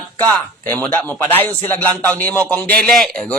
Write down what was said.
Ka. Kay mo da mo padayon sila lantaw nimo kung dili. Eh,